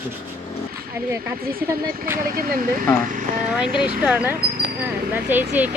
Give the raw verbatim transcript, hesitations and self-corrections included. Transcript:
അല്ല, കാത്തു ചേച്ചി നന്നായിട്ട് തന്നെ കളിക്കുന്നുണ്ട്. ആ. ആ, ഭയങ്കര ഇഷ്ടമാണ്. ആ, എന്നാൽ ചേച്ചി.